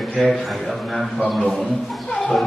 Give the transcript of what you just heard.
แก้ไขอำนาจความหลง เปิ้ง